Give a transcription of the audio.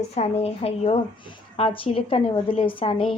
అయ్యో ఆ చిలుకని వదిలేశానే.